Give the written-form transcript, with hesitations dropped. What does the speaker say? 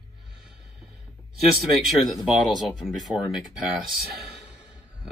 Just to make sure that the bottle's open before we make a pass.